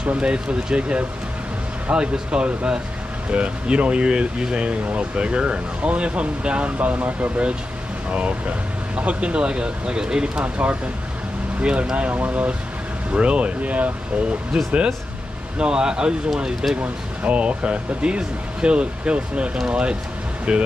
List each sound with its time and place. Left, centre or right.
0.0 s speech: right
6.8 s speech: right
10.4 s speech: right
11.6 s speech: right
14.5 s speech: centre
17.2 s speech: right